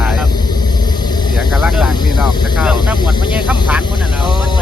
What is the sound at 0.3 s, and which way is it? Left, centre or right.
Vehicle, centre.